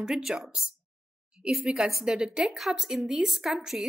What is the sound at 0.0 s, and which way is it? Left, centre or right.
Speech, centre.